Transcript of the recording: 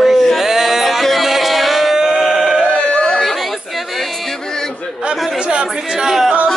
Happy Thanksgiving! Happy Thanksgiving! Picture, picture.